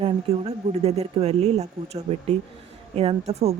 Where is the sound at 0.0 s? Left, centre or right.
Right.